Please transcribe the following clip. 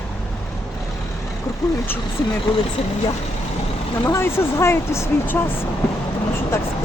Крокуючи цими вулицями, я намагаюся згаяти свій час, тому що так.